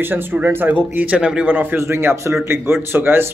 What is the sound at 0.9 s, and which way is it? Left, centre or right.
Speech, right.